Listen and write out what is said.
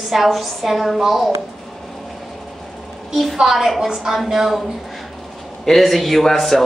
Southcenter Mall. He thought it was unknown. It is a USO.